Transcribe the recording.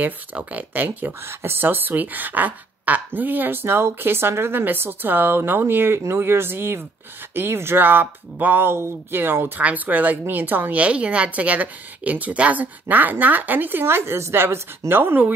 Gift. Okay, thank you. That's so sweet. New Year's, no kiss under the mistletoe, no New Year's Eve eavesdrop ball, you know, Times Square like me and Tony Hagen had together in 2000. Not anything like this. There was no New